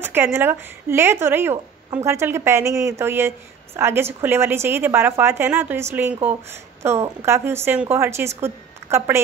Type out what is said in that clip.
तो कहने लगा ले तो रही हो, हम घर चल के पहनेंगे नहीं। तो ये आगे से खुले वाली चाहिए थी, बाराफात है ना, तो इसलिए इनको तो काफ़ी उससे उनको हर चीज़ को कपड़े।